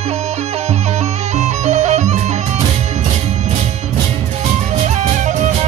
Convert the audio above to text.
(no speech)